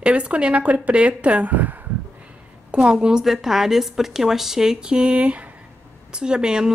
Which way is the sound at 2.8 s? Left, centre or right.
Centre.